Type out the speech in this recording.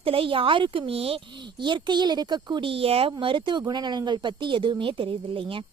யாருக்குமே இயற்கையில் இருக்கக்கூடிய மருத்துவ குணநலன்கள் பற்றி எதுவுமே தெரியுதில்லைங்க.